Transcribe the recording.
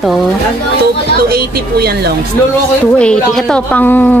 To? 280 po yan long sleeve. 280. Ito, pang